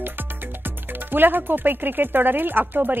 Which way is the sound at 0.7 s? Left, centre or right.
Right.